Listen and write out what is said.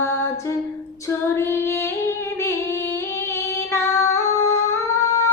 আজ ছড়িয়ে দিন।